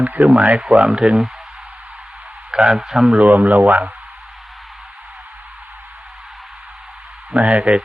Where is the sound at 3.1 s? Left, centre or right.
Right.